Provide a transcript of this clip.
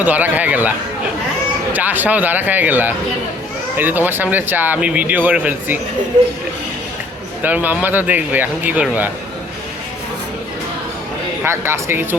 ধরা খায় গেলা, চা সহ ধরা খায় গেলা। এই যে তোমার সামনে চা, আমি ভিডিও করে ফেলছি, তোমার মাম্মা তো দেখবে, এখন কি করবা? হ্যাঁ, আজকে কিছু।